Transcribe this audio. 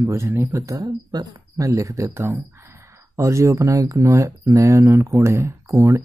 मुझे नहीं पता, पर मैं लिख देता हूँ। और जो अपना एक नया अनुमान कोण है, कोण।